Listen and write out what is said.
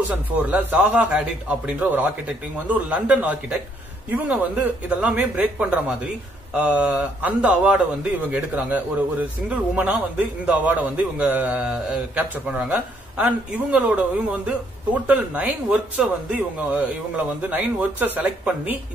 2004ல Zaha Hadid அப்படின்ற ஒரு architect, இவங்க வந்து ஒரு லண்டன் ஆர்கிடெக்ட், இவங்க வந்து இதெல்லாமே பிரேக் பண்ற மாதிரி அந்த அவார்டை வந்து இவங்க எடுக்கிறாங்க. ஒரு சிங்கிள் உமனா வந்து இந்த அவார்டை வந்து இவங்க கேப்சர் பண்றாங்க. அண்ட் இவங்க வந்து டோட்டல் 9 ஒர்க்ஸ வந்து இவங்களை வந்து 9 ஒர்க்ஸ செலக்ட் பண்ணி.